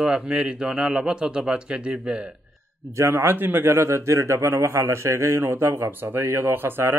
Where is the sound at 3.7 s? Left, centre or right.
Right.